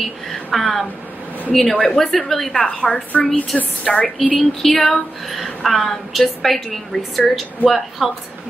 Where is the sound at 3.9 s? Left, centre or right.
Centre.